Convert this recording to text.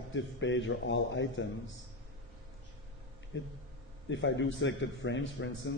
Active page or all items. If I do selected frames, for instance,